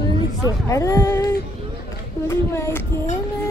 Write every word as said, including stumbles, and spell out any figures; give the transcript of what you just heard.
Say hello.